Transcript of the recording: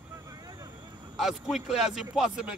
As quickly as you possibly